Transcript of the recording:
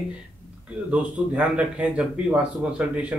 दोस्तों ध्यान रखें, जब भी वास्तु कंसल्टेशन।